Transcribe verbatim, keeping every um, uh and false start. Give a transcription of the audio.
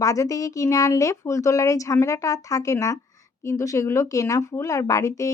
বাজার থেকে কিনে আনলে ফুল তোলার এই ঝামেলাটা আর থাকে না, কিন্তু সেগুলো কেনা ফুল আর বাড়িতে।